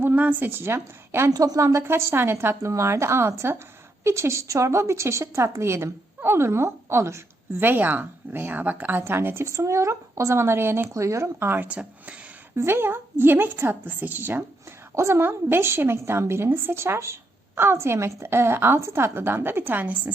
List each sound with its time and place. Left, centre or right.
0.0 s a sound: right
0.3 s a woman's voice: right
1.5 s speech: right
1.9 s a woman's voice: right
2.7 s a woman's voice: right
7.6 s a woman's voice: right
10.9 s speech: right
11.3 s a woman's voice: right
11.7 s speech: right
12.5 s a woman's voice: right
14.9 s a woman's voice: right
15.3 s a woman's voice: right